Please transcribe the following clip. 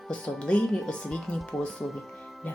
Особливі освітні послуги для